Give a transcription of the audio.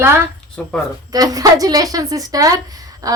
Super. Congratulation sister.